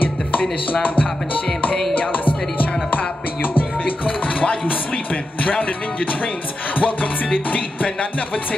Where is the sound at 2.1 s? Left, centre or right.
Left.